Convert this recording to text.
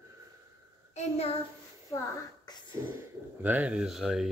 And a fox. That is a